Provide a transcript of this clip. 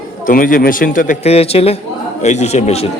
তুমি যে মেশিনটা দেখতে চাইছিলে, এই যে সে মেশিন।